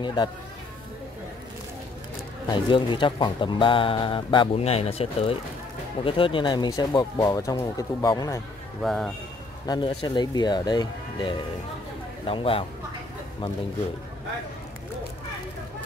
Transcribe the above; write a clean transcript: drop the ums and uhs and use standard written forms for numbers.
Đặt Hải Dương thì chắc khoảng tầm 3-4 ngày là sẽ tới. Một cái thớt như này mình sẽ bỏ vào trong một cái túi bóng này và lát nữa sẽ lấy bìa ở đây để đóng vào mà mình gửi.